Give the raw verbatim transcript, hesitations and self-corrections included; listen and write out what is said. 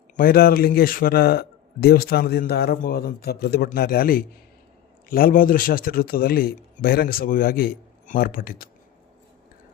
ಮೈಲಾರಲಿಂಗೇಶ್ವರ ದೇವಸ್ಥಾನದಿಂದ ಆರಂಭವಾದಂಥ ಪ್ರತಿಭಟನಾ ರ್ಯಾಲಿ ಲಾಲ್ ಬಹದ್ದೂರ್ ಶಾಸ್ತ್ರಿ ವೃತ್ತದಲ್ಲಿ ಬಹಿರಂಗ ಸಭೆಯಾಗಿ ಮಾರ್ಪಟ್ಟಿತು.